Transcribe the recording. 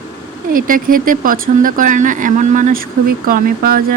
এটা খেতে পছন্দ করে না এমন মানুষ খুবই কমই পাওয়া যাবে।